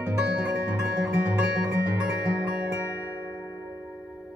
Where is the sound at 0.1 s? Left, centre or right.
Centre.